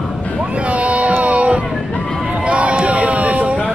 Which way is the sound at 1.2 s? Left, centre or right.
Right.